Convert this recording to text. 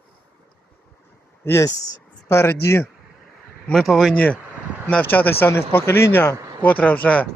Є впереді. Ми повинні навчатися не в покоління, котре вже.